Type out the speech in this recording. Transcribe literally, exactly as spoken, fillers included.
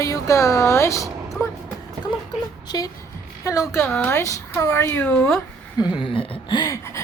You guys? Come on, come on, come on. Sit. Hello guys, how are you?